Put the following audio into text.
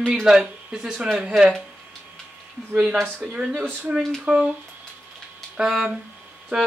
Really like is this one over here. Really nice. Got your own little swimming pool. So